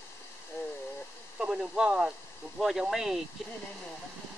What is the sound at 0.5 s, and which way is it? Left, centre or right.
Speech, left.